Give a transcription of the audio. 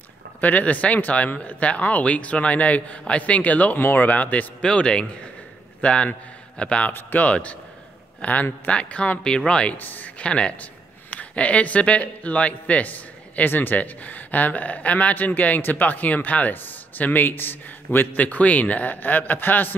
But at the same time, there are weeks when I know I think a lot more about this building than about God. And that can't be right, can it? It's a bit like this, isn't it? Imagine going to Buckingham Palace to meet with the Queen, a person.